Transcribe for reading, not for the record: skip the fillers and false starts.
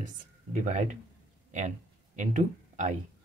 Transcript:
Divide N into I.